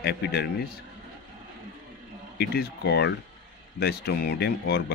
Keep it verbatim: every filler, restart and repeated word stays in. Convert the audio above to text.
epidermis. It is called the stomodeum or.